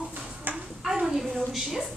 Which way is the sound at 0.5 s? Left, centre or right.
Right.